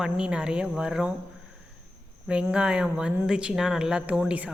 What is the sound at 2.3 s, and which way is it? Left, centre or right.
A woman's voice, centre.